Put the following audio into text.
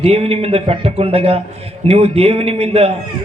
దేవుని మీద పెట్టకుండగా, నువ్వు దేవుని మీద.